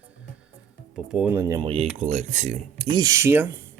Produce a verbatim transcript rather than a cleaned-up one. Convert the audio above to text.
Поповнення моєї колекції. І ще.